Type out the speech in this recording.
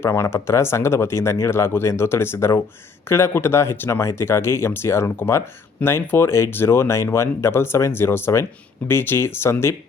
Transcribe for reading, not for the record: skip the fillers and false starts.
ಪ್ರಮಾಣಪತ್ರ ಸಂಘದ ವತಿಯಿಂದ ನೀಡಲಾಗುವುದು ಎಂದು ತಿಳಿಸಿದರು. ಕ್ರೀಡಾಕೂಟದ ಹೆಚ್ಚಿನ ಮಾಹಿತಿಗಾಗಿ MC Arun Kumar 9480917707, BG Sandeep.